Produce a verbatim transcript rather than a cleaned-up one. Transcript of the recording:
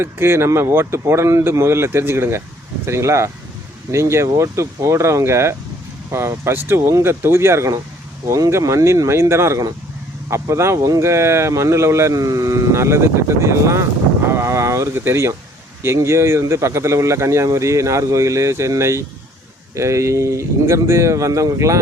யாருக்கு நம்ம ஓட்டு போடணும்னு முதல்ல தெரிஞ்சுக்கிடுங்க, சரிங்களா? நீங்கள் ஓட்டு போடுறவங்க ஃபஸ்ட்டு உங்கள் தொகுதியாக இருக்கணும், உங்கள் மண்ணின் மைந்தனாக இருக்கணும். அப்போ தான் உங்கள் மண்ணில் உள்ள நல்லது கெட்டது எல்லாம் அவருக்கு தெரியும். எங்கேயோ இருந்து பக்கத்தில் உள்ள கன்னியாகுமரி, நாகர்கோவில், சென்னை, இங்கேருந்து வந்தவங்களுக்கெல்லாம்.